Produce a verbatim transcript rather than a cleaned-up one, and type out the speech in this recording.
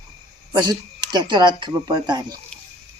પછી ટ્રેક્ટર હાથ ખબર પડે તારી.